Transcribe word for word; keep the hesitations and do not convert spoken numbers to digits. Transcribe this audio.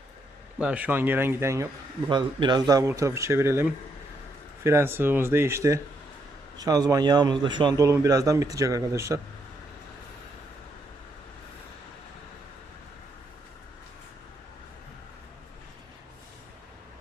Daha şu an gelen giden yok. Biraz, biraz daha bu tarafı çevirelim. Fren sıvımız değişti. Şanzıman yağımız da şu an dolumu birazdan bitecek arkadaşlar.